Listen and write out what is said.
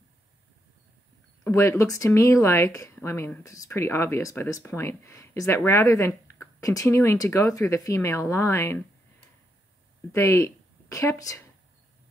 What looks to me like, I mean, it's pretty obvious by this point, is that rather than continuing to go through the female line, they kept